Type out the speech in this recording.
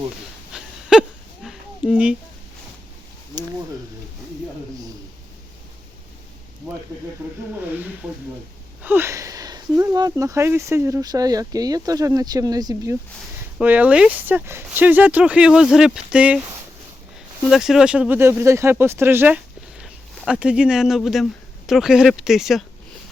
Ні. Не можеш бути, і я не можу. Мать таке придумала, її поднять. Ну ладно, хай висить груша, як я її теж нічим не зіб'ю. Ой, а листя. Чи взяти трохи його згребти? Ну так Серега зараз буде обрізати, хай постриже. А тоді, мабуть, будемо трохи гребтися.